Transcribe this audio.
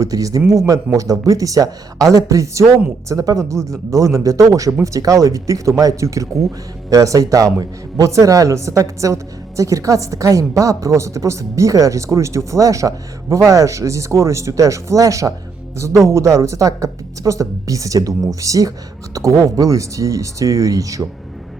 Різний movement, можна вбитися, але при цьому це, напевно, дали нам для того, щоб ми втікали від тих, хто має цю кірку Сайтами. Бо це реально, це так, це от, ця кірка, це така імба просто. Ти просто бігаєш зі скоростю флеша, вбиваєш зі скоростю теж флеша з одного удару. Це так, це просто бісить, я думаю, всіх, кого вбили з цією річчю.